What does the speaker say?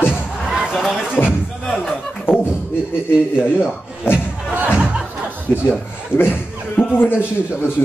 Ça va rester dans les annales, là. Oh, et ailleurs. Qu'est-ce qu'il y a? Eh ben, vous pouvez lâcher, cher monsieur.